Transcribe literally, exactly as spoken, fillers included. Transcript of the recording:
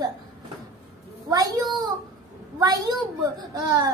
Why you, why you uh,